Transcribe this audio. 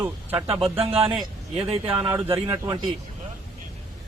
చట్టబద్ధంగానే ఏదైతే ఆనాడు జరిగినటువంటి.